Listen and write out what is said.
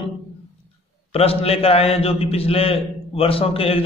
प्रश्न लेकर आए हैं जो कि पिछले वर्षों के।